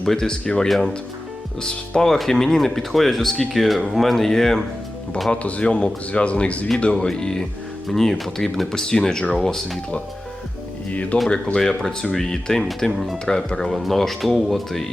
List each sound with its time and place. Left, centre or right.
0.0 s speech: centre
0.7 s speech: centre
2.0 s speech: centre
5.3 s speech: left; by 9.7 s centre
10.9 s speech: left
11.5 s speech: centre
12.9 s speech: centre
13.3 s speech: centre
13.7 s speech: centre